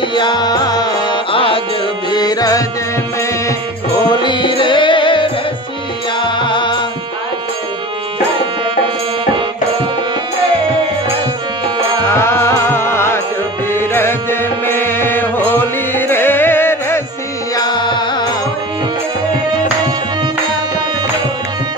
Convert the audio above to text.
आज बीरज में होली रे रसिया। आज बीरज में होली रे रसिया।